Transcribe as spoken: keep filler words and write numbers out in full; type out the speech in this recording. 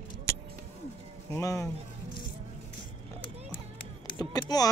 Man. Tugkit mo ah.